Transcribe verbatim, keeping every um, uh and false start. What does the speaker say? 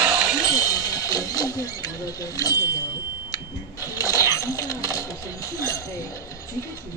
英国皇家学院认证摩洛哥进口油。使用比较学生性免费，即可体。